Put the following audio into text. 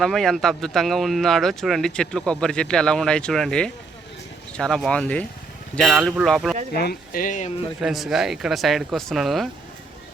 ఎంత అద్భుతంగా ఉన్నాడో చూడండి. చెట్లు, కొబ్బరి చెట్లు ఎలా ఉన్నాయి చూడండి, చాలా బాగుంది. జనాలు ఇప్పుడు లోపల ఫ్రెండ్స్గా ఇక్కడ సైడ్కి వస్తున్నాడు.